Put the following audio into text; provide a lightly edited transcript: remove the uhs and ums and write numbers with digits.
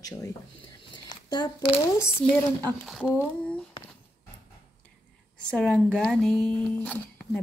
Choy. Tapos, meron akong Sarangani na.